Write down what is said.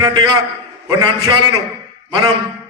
కొన్ని అంశాలను మనం.